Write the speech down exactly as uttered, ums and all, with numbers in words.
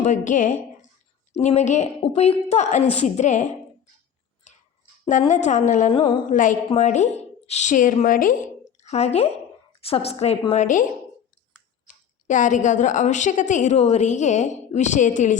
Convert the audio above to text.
ಬಗ್ಗೆ ನಿಮಗೆ ಉಪಯುಕ್ತ ಅನಿಸಿದರೆ ನನ್ನ ಚಾನಲನ್ನು ಲೈಕ್ ಮಾಡಿ, ಶೇರ್ ಮಾಡಿ, ಹಾಗೆ ಸಬ್ಸ್ಕ್ರೈಬ್ ಮಾಡಿ. ಯಾರಿಗಾದರೂ ಅವಶ್ಯಕತೆ ಇರುವವರಿಗೆ ವಿಷಯ ತಿಳಿಸಿ.